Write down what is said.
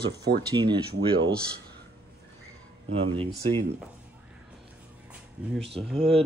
Those are 14-inch wheels. You can see, here's the hood.